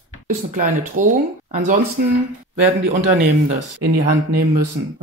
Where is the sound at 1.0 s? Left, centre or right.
Right.